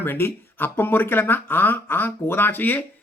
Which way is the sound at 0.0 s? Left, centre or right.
Left.